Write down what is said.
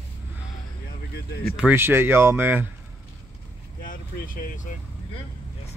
You have a good day, sir. Appreciate y'all, man. Yeah, I'd appreciate it, sir. You do? Yes,